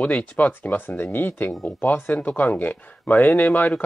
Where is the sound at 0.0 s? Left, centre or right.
Left.